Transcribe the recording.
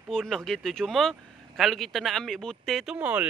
Punoh gitu. Cumo kalu kito nak ambik butir tu molek.